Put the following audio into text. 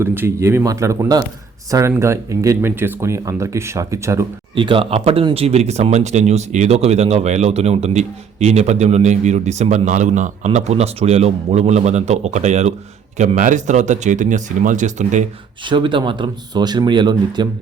గురించి ఏమీ మాట్లాడకుండా సడన్గా ఎంగేజ్మెంట్ చేసుకుని అందరికీ షాక్ ఇచ్చారు. ఇక అప్పటి నుంచి వీరికి సంబంధించిన న్యూస్ ఏదో ఒక విధంగా వైరల్ అవుతూనే ఉంటుంది. ఈ నేపథ్యంలోనే వీరు డిసెంబర్ 4న అన్నపూర్ణ స్టూడియోలో మూడు ముళ్ళ బంధంతో ఒకటయ్యారు. ఇక మ్యారేజ్ తర్వాత చైతన్య సినిమాలు చేస్తుంటే శోభిత మాత్రం సోషల్ మీడియాలో నిత్యం